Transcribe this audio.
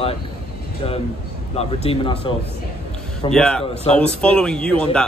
Like redeeming ourselves from Moscow. So I was following you on that.